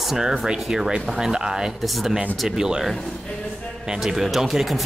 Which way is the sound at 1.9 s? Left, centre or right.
Centre.